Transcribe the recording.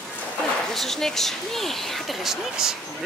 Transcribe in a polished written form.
Nee, er is dus niks. Nee, er is niks.